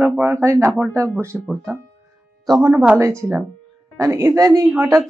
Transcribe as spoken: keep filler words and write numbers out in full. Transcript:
পড়ার খালি নাফলটা বসে পড়তাম, তখনও ভালোই ছিলাম। মানে ইদানিং হঠাৎ।